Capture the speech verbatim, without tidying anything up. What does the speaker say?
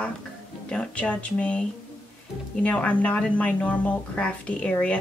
Don't judge me. You know, I'm not in my normal crafty area.